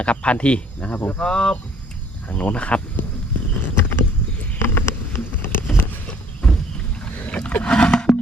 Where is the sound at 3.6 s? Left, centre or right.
Left.